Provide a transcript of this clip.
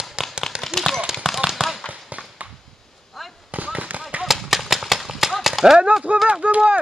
Un autre verre de moins.